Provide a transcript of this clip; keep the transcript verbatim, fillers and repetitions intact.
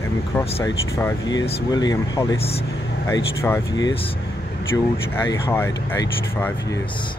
M. Cross, aged five years, William Hollis, aged five years, George A. Hyde, aged five years.